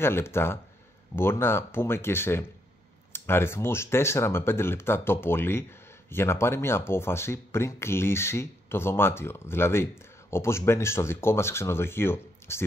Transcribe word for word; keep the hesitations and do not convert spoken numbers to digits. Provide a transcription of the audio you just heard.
Λεπτά, μπορεί να πούμε και σε αριθμούς τέσσερα με πέντε λεπτά το πολύ, για να πάρει μια απόφαση πριν κλείσει το δωμάτιο. Δηλαδή, όπως μπαίνει στο δικό μας ξενοδοχείο στη